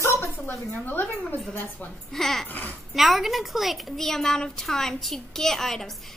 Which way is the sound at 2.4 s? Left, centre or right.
Left.